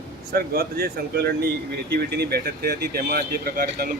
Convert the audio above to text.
sir, ગત જે સંકલનની એટીવીટીની બેઠક થઈ હતી તેમાં જે પ્રકારે તમને